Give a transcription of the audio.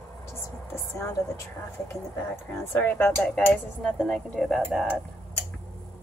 Just with the sound of the traffic in the background. Sorry about that, guys. There's nothing I can do about that.